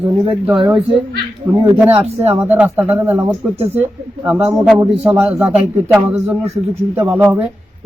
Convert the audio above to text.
জনিবের দয়া হয়েছে, উনি ওইখানে আসছে, আমাদের রাস্তাটা মেরামত করতেছে। আমরা মোটামুটি চলা যাতায়াত করতে আমাদের জন্য সুযোগ সুবিধা ভালো হবে।